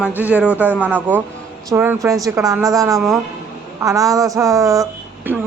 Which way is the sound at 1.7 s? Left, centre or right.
Centre.